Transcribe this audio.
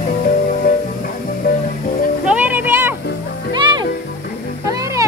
Hawiri, Bea! Bea! Hawiri!